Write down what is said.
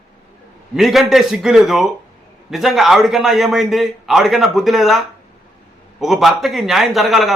మీకంటే సిగ్గు లేదు. నిజంగా ఆవిడకన్నా ఏమైంది? ఆవిడకన్నా బుద్ధి లేదా? ఒక భర్తకి న్యాయం జరగాలి.